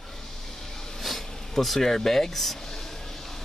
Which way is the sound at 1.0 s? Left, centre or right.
Centre.